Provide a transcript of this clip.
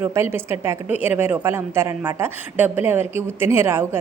రూపాయలు biscuit packet 20 రూపాయలు అమ్ముతారనమాట. డబ్బులు ఎవరికి ఉత్తినే రావు కదా.